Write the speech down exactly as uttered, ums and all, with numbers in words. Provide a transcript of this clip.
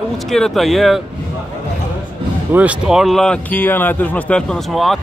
Útskýra þetta, ég, þú veist, Orla, Kíana, þetta eru svona stelpurnar sem hafa.